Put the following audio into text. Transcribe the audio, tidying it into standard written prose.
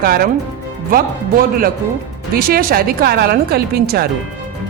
ప్రకారం వక్ఫ్ బోర్డులకు విశేష అధికారాలను కల్పించారు.